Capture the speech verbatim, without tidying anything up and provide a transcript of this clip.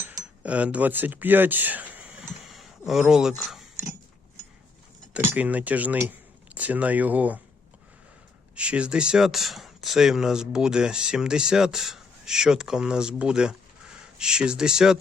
двадцять п'ять. Ролик такий натяжний, ціна його шістдесят. Цей в нас буде сімдесят. Щотка в нас буде шістдесят.